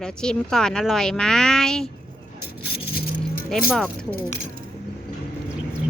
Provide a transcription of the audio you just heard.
ดี๋ยวชิมก่อนอร่อยไหม ได้บอกถูก